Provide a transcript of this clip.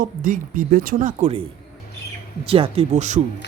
দিক বিবেচনা করে জ্যোতি বসু।